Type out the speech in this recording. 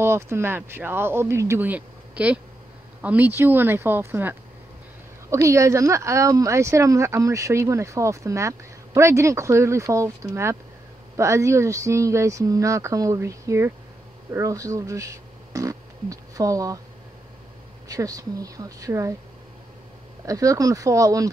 Off the map. I'll be doing it, okay? I'll meet you when I fall off the map. Okay, guys, I'm not. I said I'm gonna show you when I fall off the map, but I didn't clearly fall off the map. But as you guys are seeing, you guys cannot come over here, or else it'll just fall off. Trust me, I'll try. I feel like I'm gonna fall at one.